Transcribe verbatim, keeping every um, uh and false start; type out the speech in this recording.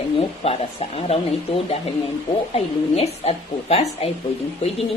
Inyo para sa araw na ito dahil ngayon po ay Lunes at bukas ay pwedeng pwede ninyo.